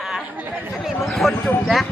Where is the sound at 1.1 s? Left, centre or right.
Centre.